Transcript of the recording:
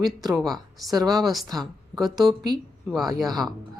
पवित्रो वा सर्वावस्थां गतोऽपि वा यः.